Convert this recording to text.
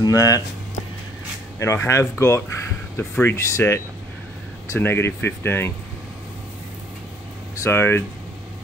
And that, and I have got the fridge set to -15. So.